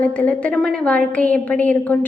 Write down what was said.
காலத்தில் திருமண வாழ்க்கை எப்படி இருக்குன்ற.